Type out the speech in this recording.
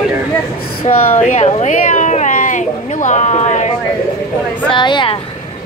So yeah, we are at Newark. So yeah.